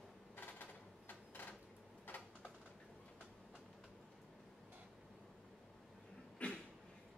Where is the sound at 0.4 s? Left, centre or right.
Left.